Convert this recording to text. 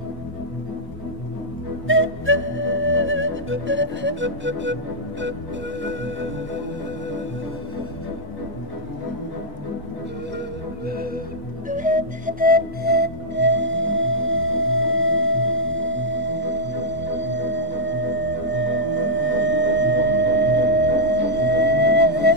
(no speech)